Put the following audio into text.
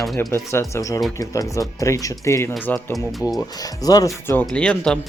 ГБЦ, це вже років так за 3-4 назад тому було. Зараз у цього клієнта.